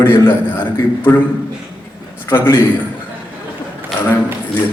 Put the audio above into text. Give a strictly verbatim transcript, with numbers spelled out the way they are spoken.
പരിപാടിയല്ല. ഞാനൊക്കെ ഇപ്പോഴും സ്ട്രഗിൾ ചെയ്യുകയാണ്. കാരണം ഇത്.